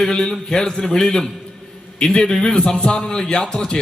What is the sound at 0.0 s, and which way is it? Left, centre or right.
A man's voice, centre.